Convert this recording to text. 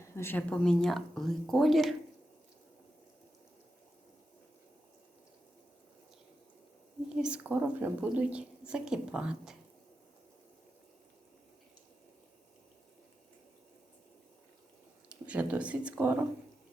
Вже поміняли колір. І скоро вже будуть закипати. Вже досить скоро.